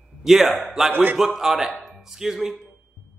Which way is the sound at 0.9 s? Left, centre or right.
Right.